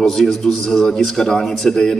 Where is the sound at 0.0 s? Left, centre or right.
Centre.